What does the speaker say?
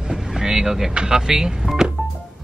Ready to go get coffee.